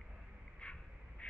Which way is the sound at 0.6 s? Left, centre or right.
Centre.